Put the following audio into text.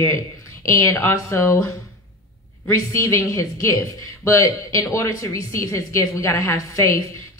And also receiving his gift. But in order to receive his gift, we got to have faith.